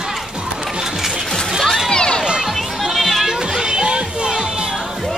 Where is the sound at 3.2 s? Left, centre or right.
Right.